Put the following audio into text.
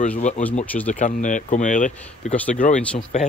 As much as they can come early, because they're growing some fairly